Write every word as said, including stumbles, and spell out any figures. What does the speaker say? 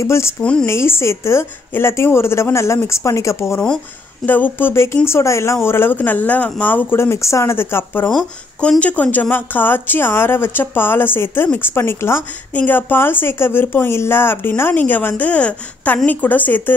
Table spoon நெய் சேர்த்து எல்லாத்தையும் ஒரு தடவை நல்லா மிக்ஸ் பண்ணிக்க போகிறோம். இந்த உப்பு, பேக்கிங் சோடா எல்லாம் ஓரளவுக்கு நல்லா மாவு கூட மிக்ஸ் ஆனதுக்கு அப்புறம் கொஞ்சம் கொஞ்சமாக காய்ச்சி ஆற வச்ச பாலை சேர்த்து மிக்ஸ் பண்ணிக்கலாம். நீங்கள் பால் சேர்க்க விருப்பம் இல்லை அப்படின்னா நீங்கள் வந்து தண்ணி கூட சேர்த்து.